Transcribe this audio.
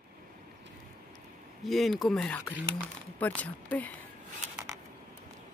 ये इनको मैं रख रही हूँ ऊपर छत पे।